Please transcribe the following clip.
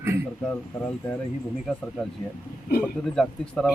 सरकार करायला तयार आहे, ही भूमिका सरकारची आहे. फक्त ते जागतिक स्तरावर.